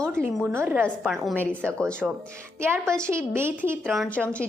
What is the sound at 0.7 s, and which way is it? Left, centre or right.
Speech, right.